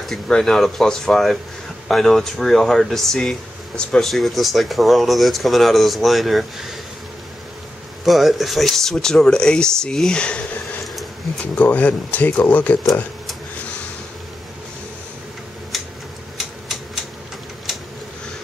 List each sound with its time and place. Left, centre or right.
0.0 s speech: centre
8.0 s speech: centre
15.7 s tick-tock: centre